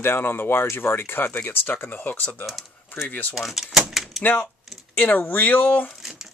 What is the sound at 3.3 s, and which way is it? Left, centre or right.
Speech, centre.